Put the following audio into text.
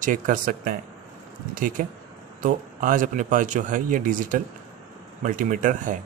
Check कर सकते हैं। ठीक है, तो आज अपने पास जो है ये डिजिटल मल्टीमीटर है।